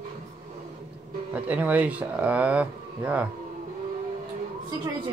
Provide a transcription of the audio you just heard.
But anyways, yeah. 6.